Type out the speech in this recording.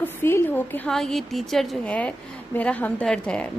Feel हो कि हाँ, ये टीचर जो है मेरा हमदर्द है।